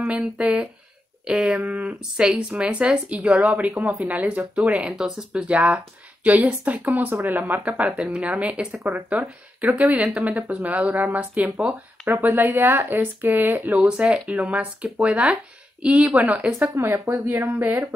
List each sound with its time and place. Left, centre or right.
0.0 s speech: centre
16.6 s speech: right